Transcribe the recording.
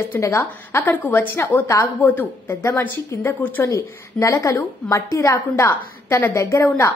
చేస్తుండగా అక్కడకు వచ్చిన ఓ తాగుబోతు పెద్ద మనిషి కింద కూర్చొని నలకలు మట్టి రాకుండా తన దగ్గర ఉన్న